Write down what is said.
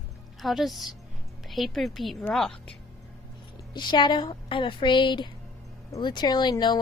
How does paper beat rock? Shadow, I'm afraid literally no